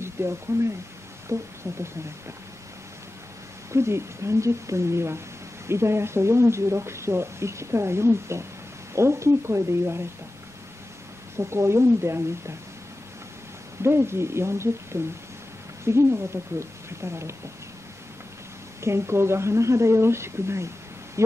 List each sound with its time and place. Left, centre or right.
0.0 s speech: right
3.7 s speech: right
11.3 s speech: right
13.8 s speech: right
18.8 s speech: right